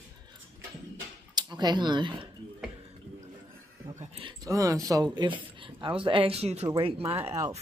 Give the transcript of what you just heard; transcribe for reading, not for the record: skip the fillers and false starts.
Okay, hun. Okay. So, hun, so if I was to ask you to rate my outfit.